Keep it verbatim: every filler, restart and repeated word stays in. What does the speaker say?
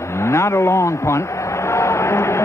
Not a long punt.